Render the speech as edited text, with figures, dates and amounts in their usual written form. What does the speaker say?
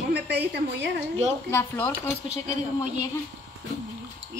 Vos me pediste molleja, ¿eh? Yo, la flor, pues escuché que dijo molleja.